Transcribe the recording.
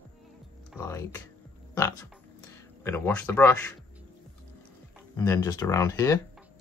Like that. I'm going to wash the brush, and then just around here,